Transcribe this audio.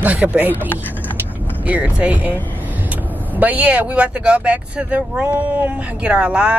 Like a baby. Irritating. But yeah, we about to go back to the room, get our lives.